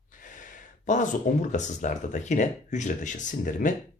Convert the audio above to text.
Bazı omurgasızlarda da yine hücre dışı sindirimi